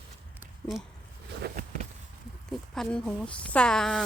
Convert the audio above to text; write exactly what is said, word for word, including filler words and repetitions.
นี่ พริกพันธุ์หูซาง